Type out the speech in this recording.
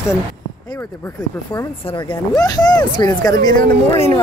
Hey, we're at the Berklee Performance Center again. Woohoo! Serena's got to be there in the morning.